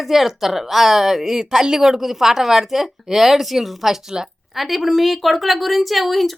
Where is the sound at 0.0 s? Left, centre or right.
Centre.